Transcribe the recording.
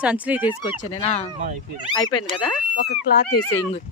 సంచులు తీసుకొచ్చాను నేను. అయిపోయింది కదా, ఒక క్లాత్ వేసే ఇంగు.